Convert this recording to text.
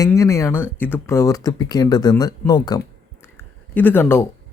എങ്ങനെയാണ് ഇത് പ്രവർത്തിപ്പിക്കേണ്ടതെന്ന് നോക്കാം. ഇത് കണ്ടോ?